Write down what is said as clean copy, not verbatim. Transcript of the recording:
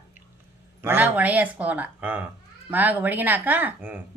మళ్ళా వడయేసుకోవాలా. బాగా వడిగినాక.